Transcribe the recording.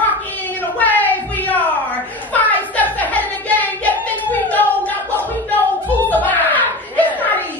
Rocking in the wave we are. 5 steps ahead of the game, yet think we know not what we know to survive. It's not easy.